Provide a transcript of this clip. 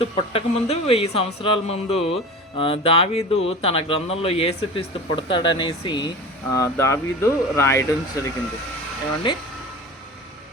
పుట్టక ముందు 1000 సంవత్సరాల ముందు దావీదు తన గ్రంథంలో యేసుక్రీస్తు పుడతాడనేసి దావీదు రాయడం జరిగింది. ఏమండి?